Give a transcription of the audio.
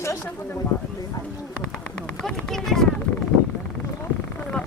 Що ще будемо? Котики.